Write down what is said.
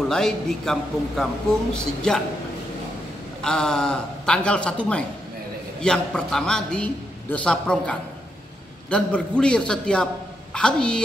Mulai di kampung-kampung sejak tanggal 1 Mei. Yang pertama di Desa Prongkan. Dan bergulir setiap hari.